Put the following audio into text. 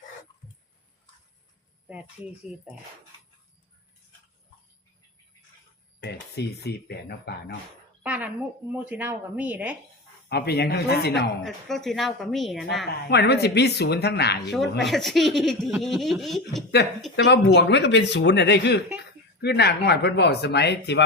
8448 8448เนาะป้าเนาะ ป้านั้นหมูสีเน่าก็มีเด้ เอาเป็นหยังคือสิเนา ก็สีเน่าก็มีนะนะ ว่ามันสิมีศูนย์ทั้งหน้าอีก 084ดี แต่ว่าบวกมันก็เป็นศูนย์น่ะได้คือนาคน้อยเพิ่นบอกสมัยที่ว่า